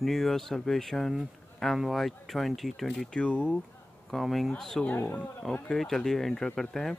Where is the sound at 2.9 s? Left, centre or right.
Centre.